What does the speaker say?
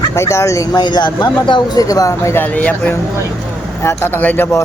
My darling, my love. Mama tawag siya, di ba? My darling. Yan po yung tatanggalin daw po.